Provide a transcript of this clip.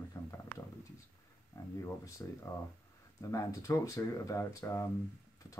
Come back with diabetes. And you obviously are the man to talk to about.